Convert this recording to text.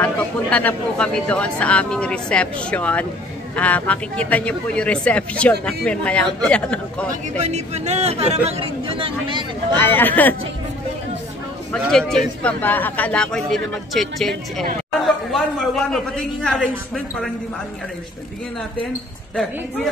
At papunta na po kami doon sa aming reception. Makikita niyo po yung reception namin maya-maya ng konti. Mag-ipon-ipon na para mag-renew ng men. Ayan. Mag-change pa ba? Akala ko hindi na mag-change eh. One more, one more. Patingin nga arrangement, parang hindi maaming arrangement. Tingnan natin. Kuya.